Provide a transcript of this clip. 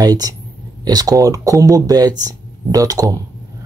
It's called combobet.com.